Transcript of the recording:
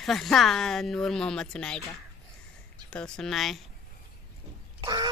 वाला नूर मोहम्मद सुनाएगा, तो सुनाए।